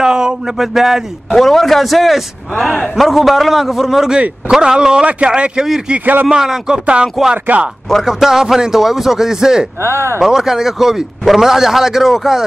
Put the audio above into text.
Ilaahowna badbaadi. Warwarkaad sheegays markuu baarlamaanka furmoorgey. Kor ha loola kacee kabiirkii kale maanaan kobta aan ku arkaa. War kabtaa ha faniinta waa igu soo kadisee, bal warkaan iga koobi. War madaxdii xala Garowe ka.